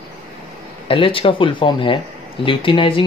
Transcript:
LH का full form है luteinising.